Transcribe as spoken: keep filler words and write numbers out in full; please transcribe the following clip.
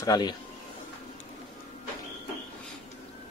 Sekali.